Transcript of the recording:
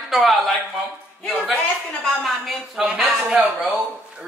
You know how I like mama. He was asking about my mental. Her mental health, bro.